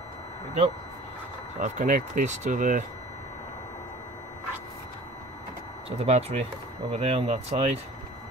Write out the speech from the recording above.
Here we go. So I've connected this to the battery over there on that side.